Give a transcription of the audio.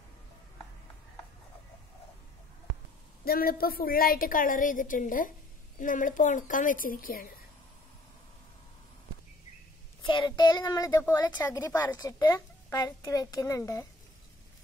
നമ്മളിപ്പോൾ ഫുള്ളായിട്ട് കളർ ചെയ്തിട്ടുണ്ട്. നമ്മളിപ്പോൾ ഉണക്കാൻ വെച്ചിരിക്കുകയാണ്. ചിരട്ടയിൽ നമ്മൾ ഇതുപോലെ ചകിരി പറിച്ചിട്ട് പരത്തി വെക്കുന്നുണ്ട്.